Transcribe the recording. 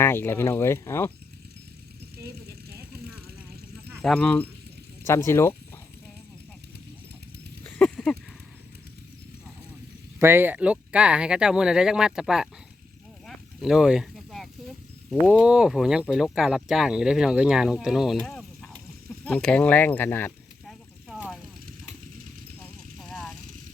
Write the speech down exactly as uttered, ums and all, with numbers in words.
อีกแล้วพี่น้องเอ้ย เอา ซ้ำซ้ำสิลก ไปลกก้าให้ข้าเจ้ามื้อนั้นได้จักมัดจ้ะปะ โดย โว้ผมยังไปลกก้ารับจ้างอยู่เลยพี่น้องเอ้ยงานของโตโน่นะ ยังแข็งแรงขนาด ใช้กับซอย ใช้กับซอย